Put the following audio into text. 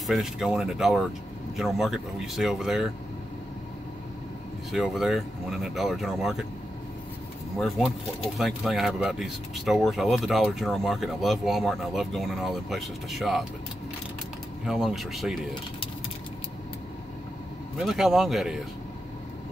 Finished going in the Dollar General Market. You see over there? You see over there? I went in that Dollar General Market. Where's one thing I have about these stores? I love the Dollar General Market. I love Walmart, and I love going in all them places to shop. But look how long this receipt is. I mean, look how long that is.